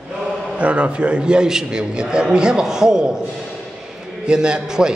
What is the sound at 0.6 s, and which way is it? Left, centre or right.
A man's voice, right.